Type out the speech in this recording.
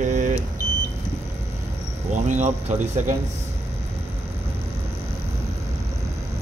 Warming up 30 seconds.